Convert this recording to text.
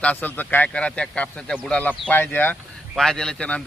असेल तर काय करा, त्या कापसाच्या बुडाला पाय द्या. पाय दिल्याच्या नंतर.